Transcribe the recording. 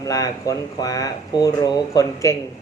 ราค้นคว้าผู้รู้คนเก่ง